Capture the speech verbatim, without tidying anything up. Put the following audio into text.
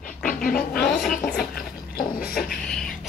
Cuando venga ella, que se calme.